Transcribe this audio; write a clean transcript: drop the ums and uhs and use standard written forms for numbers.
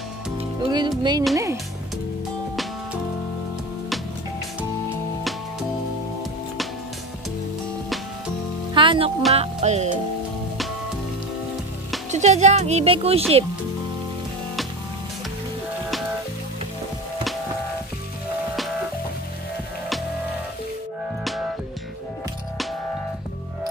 여기도 메인이네. 한옥마을. 주차장 290.